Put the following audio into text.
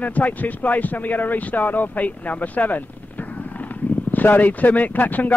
And takes his place, and we get a restart of heat number 7. So the 2-minute klaxon.